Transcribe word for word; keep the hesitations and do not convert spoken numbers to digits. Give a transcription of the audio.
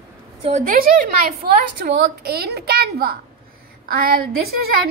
So this is my first work in Canva. I have, this is an